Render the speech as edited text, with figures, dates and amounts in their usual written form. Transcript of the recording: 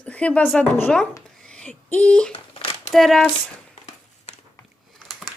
Chyba za dużo. I teraz.